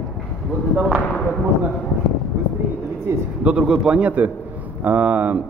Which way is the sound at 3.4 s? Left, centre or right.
Right.